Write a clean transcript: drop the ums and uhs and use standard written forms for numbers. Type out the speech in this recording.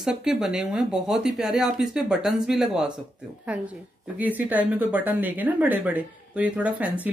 सबके बने हुए हैं, बहुत ही प्यारे। आप इस पे बटन्स भी लगवा सकते हो। हाँ जी। क्योंकि इसी टाइम में कोई बटन लेके ना बड़े बड़े, तो ये थोड़ा फैंसी।